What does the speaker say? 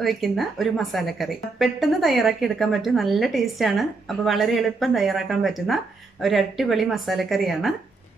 വെക്കുന്ന ഒരു മസാലക്കറി. പെട്ടെന്ന് തയ്യാറാക്കി എടുക്കാൻ പറ്റും, നല്ല ടേസ്റ്റാണ്. അപ്പോൾ വളരെ എളുപ്പം തയ്യാറാക്കാൻ പറ്റുന്ന ഒരു അടിപൊളി മസാലക്കറിയാണ്.